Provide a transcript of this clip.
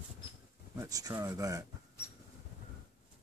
Let's try that.